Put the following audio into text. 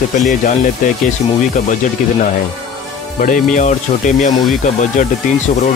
पहले ये जान लेते हैं कि इस मूवी का बजट कितना है। बड़े मियाँ और छोटे मियाँ मूवी का बजट 300 करोड़।